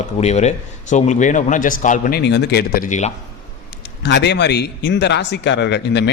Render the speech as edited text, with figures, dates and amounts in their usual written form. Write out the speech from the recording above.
கூடியவர். ஸோ உங்களுக்கு வேணும் அப்படின்னா ஜஸ்ட் கால் பண்ணி நீங்கள் வந்து கேட்டு தெரிஞ்சுக்கலாம். அதே மாதிரி இந்த ராசிக்காரர்கள் இந்த